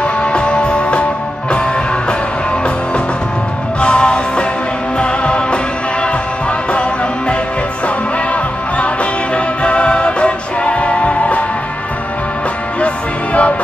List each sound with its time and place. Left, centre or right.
0.0 s music: centre
3.8 s music: left
6.7 s music: left
12.8 s music: left